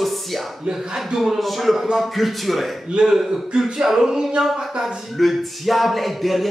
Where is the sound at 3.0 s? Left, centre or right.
Right.